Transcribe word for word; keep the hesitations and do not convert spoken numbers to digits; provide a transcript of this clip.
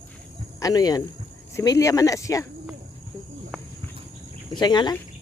Ano yan? Similya man na siya. Ano ngalan?